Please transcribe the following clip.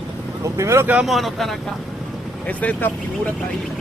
Lo primero que vamos a notar acá es esta figura taína.